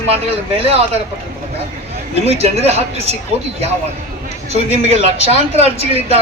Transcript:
ತೀರ್ಮಾನಗಳ ಮೇಲೆ ಆಧಾರ ಪಟ್ಟಿರುವಾಗ ನಿಮಗೆ ಜನರ ಹಕ್ಕು ಸಿಕ್ಕೋದು ಯಾವಾಗ? ಸೊ ನಿಮಗೆ ಲಕ್ಷಾಂತರ ಅರ್ಜಿಗಳಿದ್ದಾಗ.